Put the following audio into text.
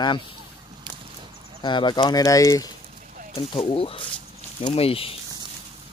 Nam. Bà con nơi đây tranh thủ nhổ mì.